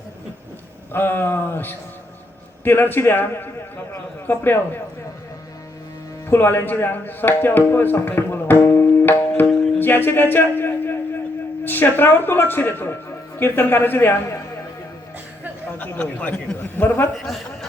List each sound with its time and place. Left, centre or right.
0.9 s speech: left
6.2 s speech: left
9.7 s music: left
11.6 s speech: left
15.8 s speech: centre
17.2 s a man's voice: centre